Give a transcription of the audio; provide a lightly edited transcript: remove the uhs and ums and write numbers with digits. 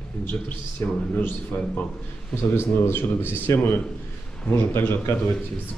Инжектор системы Emergency Fire Pump. Ну, соответственно, за счет этой системы можем также откатывать из